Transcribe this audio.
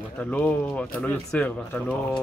אתה לא יוצר ואתה לא.